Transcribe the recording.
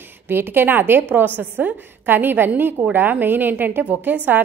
వేటికైనా అదే ప్రాసెస్, కానీ ఇవన్నీ కూడా మెయిన్ ఏంటంటే ఒకేసారి.